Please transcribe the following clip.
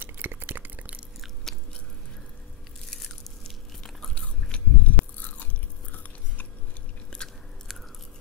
(no speech)